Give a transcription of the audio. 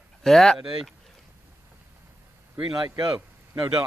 Yeah. Ready? Green light, go. No, don't.